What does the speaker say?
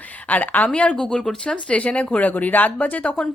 আর আমি আর গুগল করছিলাম স্টেশনে ঘোরাঘুরি। রাত বাজে তখন।